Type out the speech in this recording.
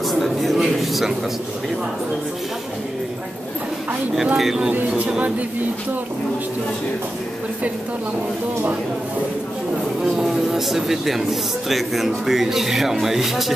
Stabilă și sunt căsătorit și Ai planuri ceva de viitor, nu știu, referitor la Moldova? O să vedem, să trec întâi ce am aici.